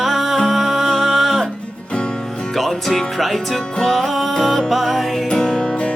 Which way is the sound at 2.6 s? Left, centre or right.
Centre.